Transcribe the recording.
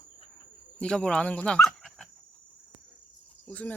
네가 뭘 아는구나. 웃으면.